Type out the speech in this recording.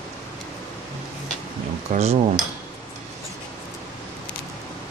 Я покажу вам.